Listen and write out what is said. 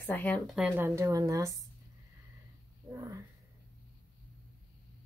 I hadn't planned on doing this.